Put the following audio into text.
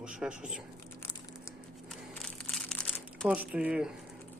Ще щось. Коштує.